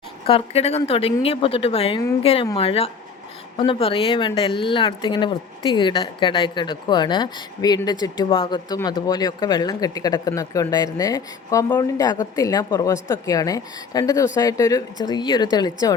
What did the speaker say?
കർക്കിടകം തുടങ്ങിയപ്പോൾ തൊട്ട് ഭയങ്കര മഴ, ഒന്നും പറയേ വേണ്ട. എല്ലായിടത്തും ഇങ്ങനെ വൃത്തി കേടായി കിടക്കുവാണ്. വീടിന്റെ ചുറ്റുഭാഗത്തും അതുപോലെയൊക്കെ വെള്ളം കെട്ടിക്കിടക്കുന്നൊക്കെ ഉണ്ടായിരുന്നു. കോമ്പൗണ്ടിന്റെ അകത്തില്ല, പുറവശത്തൊക്കെയാണ്. 2 ദിവസമായിട്ടൊരു ചെറിയൊരു തെളിച്ചം.